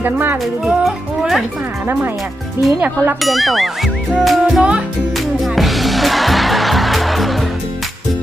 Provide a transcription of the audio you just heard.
กันมากเลยดูดิโอ้สงสารนะใหม่อ่ะดีเนี่ยเขารับเรียนต่ออะ เออเนาะ